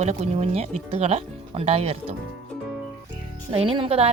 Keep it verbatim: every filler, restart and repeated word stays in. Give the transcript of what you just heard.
കുഞ്ഞു കുഞ്ഞ് വിത്തുകൾ ഉണ്ടായി വരത്തുള്ളൂ. ഇനി നമുക്കത്.